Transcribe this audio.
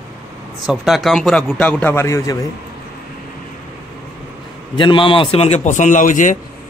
ସବଟା କାମ ପୁରା ଗୁଟା ଗୁଟା ବାହାରି ଯାଉଛେ ଭାଇ। ଯେନ୍ ମା ମାଉସୀ ମାନକେ ପସନ୍ଦ ଲାଗୁଛେ।